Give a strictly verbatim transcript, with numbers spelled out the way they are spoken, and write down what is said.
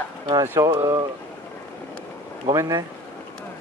うん、しょごめんね。